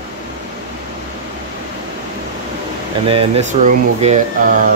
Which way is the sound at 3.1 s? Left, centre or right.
Right.